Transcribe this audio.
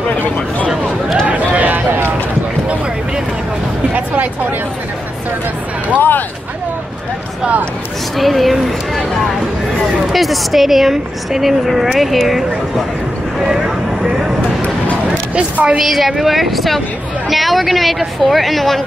Don't worry, we didn't like That's what I told Anson if the service. One. Stadium. Here's the stadium. Stadium's right here. There's RVs everywhere. So now we're gonna make a fort in the one.